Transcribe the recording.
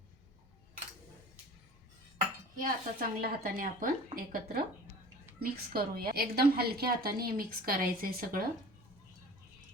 हे आता चांगल्या हाताने आपण एकत्र मिक्स करूया. एकदम हलक्या हाताने हे मिक्स करायचं आहे सगळं.